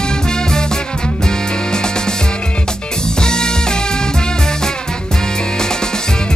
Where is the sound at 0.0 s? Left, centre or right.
Centre.